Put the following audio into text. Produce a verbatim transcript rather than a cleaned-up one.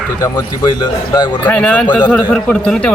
त्यामुळे ती बैल ड्रायव्हरला खाण्यानंतर थोडं फरक पडतो ना.